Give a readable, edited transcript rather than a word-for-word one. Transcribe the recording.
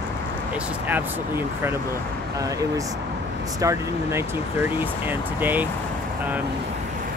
It's just absolutely incredible. It was started in the 1930s, and today